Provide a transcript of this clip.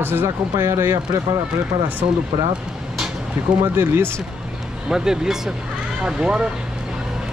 Vocês acompanharam aí a preparação do prato. Ficou uma delícia, uma delícia. Agora